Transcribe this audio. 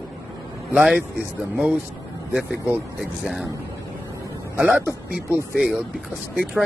Life is the most difficult exam. A lot of people fail because they try